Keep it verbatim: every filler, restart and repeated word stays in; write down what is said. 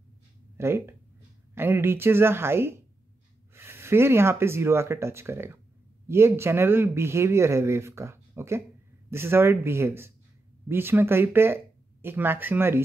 right, and it reaches a high, फिर यहाँ पे ज़ीरो आके टच करेगा। ये एक जनरल बिहेवियर है वेव का। Okay, this is how it behaves. बीच में कहीं पे एक मैक्सिमा रीच।